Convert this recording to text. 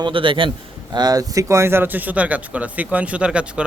মধ্যে দেখেন সিকোয়েন্স আর হচ্ছে সুতার কাজ করা, সিকোয়েন্স সুতার কাজ করা।